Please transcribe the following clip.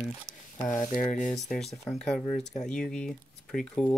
And there it is. There's the front cover. It's got Yugi. It's pretty cool.